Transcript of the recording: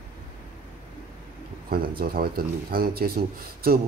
快闪之后，它会登录，它就接触这个部。